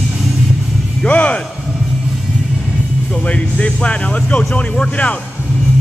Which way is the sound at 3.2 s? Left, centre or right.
Left.